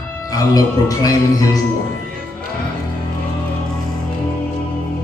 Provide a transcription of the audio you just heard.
I love proclaiming his word.